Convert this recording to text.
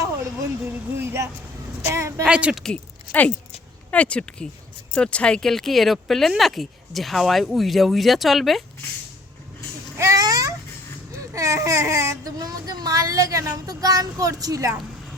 ওর বন্ধুর ঘুইরা। এই ছুটকি, এই এই ছুটকি, তোর সাইকেল কি এরোপ্লেন নাকি যে হাওয়ায় উইরা উইরা চলবে? তুমি আমাকে মারলে কেন? আমি তো গান করছিলাম।